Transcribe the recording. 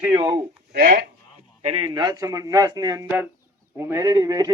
હોઉં, હે, એની નસ નસ ની અંદર હું મેલડી બેઠી.